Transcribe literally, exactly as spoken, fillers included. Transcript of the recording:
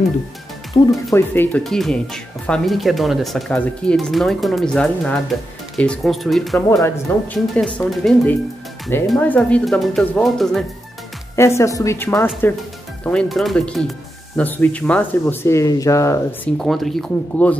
Tudo que foi feito aqui, gente, a família que é dona dessa casa aqui, eles não economizaram em nada. Eles construíram para morar, eles não tinham intenção de vender, né? Mas a vida dá muitas voltas, né? Essa é a Suíte Master. Então, entrando aqui na Suíte Master, você já se encontra aqui com um closet.